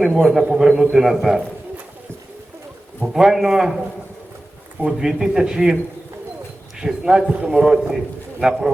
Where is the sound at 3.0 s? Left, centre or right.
Centre.